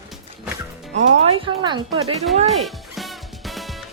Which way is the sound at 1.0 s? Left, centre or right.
Centre.